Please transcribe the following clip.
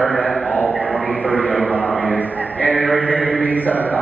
All 20, 30 of them, I don't know how many it is. And raise your hand if you mean 7,000.